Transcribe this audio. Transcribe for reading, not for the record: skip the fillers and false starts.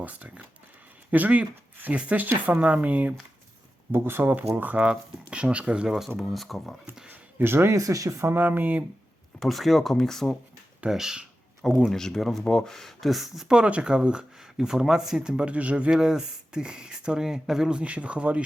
Jeżeli jesteście fanami Bogusława Polcha, książka jest dla Was obowiązkowa. Jeżeli jesteście fanami polskiego komiksu, też. Ogólnie rzecz biorąc, bo to jest sporo ciekawych informacji, tym bardziej, że wiele z tych historii, na wielu z nich się wychowaliśmy.